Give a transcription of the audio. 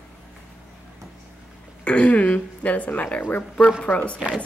That doesn't matter. We're pros, guys.